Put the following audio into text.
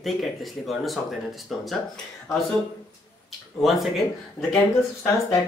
त्यही क्याटलिस्टले गर्न सक्दैन, त्यस्तो हुन्छ। So once again, the chemical substance that